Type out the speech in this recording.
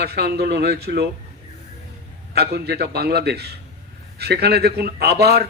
ভাষা আন্দোলন হয়েছিল, এখন যেটা বাংলাদেশ, সেখানে দেখুন আবার।